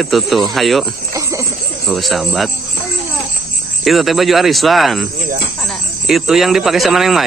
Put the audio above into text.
Itu tuh, ayo. Oh, sahabat. Itu teh baju Ariswan. Itu yang dipakai sama Neng.